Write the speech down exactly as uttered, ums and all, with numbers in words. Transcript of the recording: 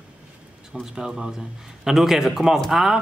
Zonder spelfouten. Dan doe ik even command A.